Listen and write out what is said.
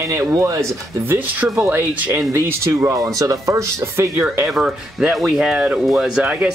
And it was this Triple H and these two Rollins. So the first figure ever that we had was, I guess